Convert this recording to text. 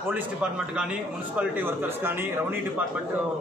Police department కానీ, municipality workers కానీ, revenue department.